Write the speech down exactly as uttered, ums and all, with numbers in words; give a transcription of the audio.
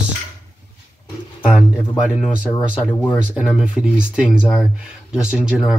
And everybody knows that rust are the worst enemy for these things, or just in general.